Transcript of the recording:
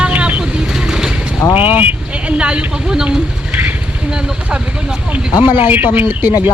Nga po dito. Ah, Eh, ang layo pa po nung inano ko, sabi ko, naku, ang Malayo pa.